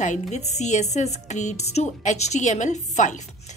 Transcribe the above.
With CSS grids to HTML5.